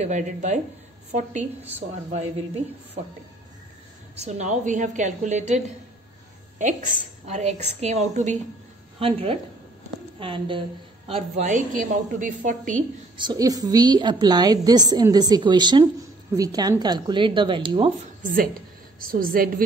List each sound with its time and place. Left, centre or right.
0.0 s a woman's voice: right
4.2 s a woman's voice: right
7.3 s a woman's voice: right
13.2 s a woman's voice: centre
18.9 s a woman's voice: right